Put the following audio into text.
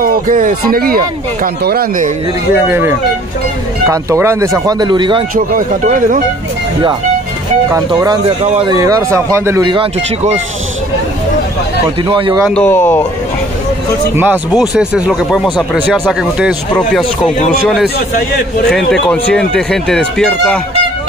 ¿O qué? Cieneguilla. Canto Grande. Bien, bien, bien. Canto Grande, San Juan del Lurigancho. Es Canto Grande, ¿no? Ya. Canto Grande acaba de llegar, San Juan del Lurigancho, chicos. Continúan llegando más buses, es lo que podemos apreciar. Saquen ustedes sus propias conclusiones. Gente consciente, gente despierta.